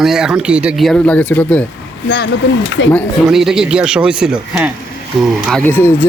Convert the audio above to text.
মানে এখন কি এটা গিয়ার লাগেছে এটাতে? না, নতুন। মানে এটা কি গিয়ার সহ ছিল? হ্যাঁ। আগে যে।